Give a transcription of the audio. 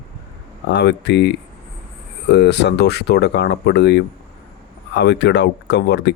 ആ വ്യക്തി സന്തോഷത്തോടെ കാണപ്പെടുകയും ആ വ്യക്തിയുടെ ഔട്ട്കം.